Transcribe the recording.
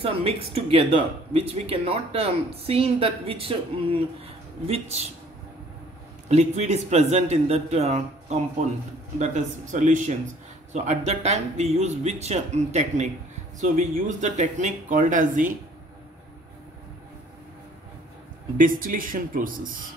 Are mixed together, which we cannot see that which liquid is present in that compound, that is solutions. So at that time we use which technique? So we use the technique called as the distillation process.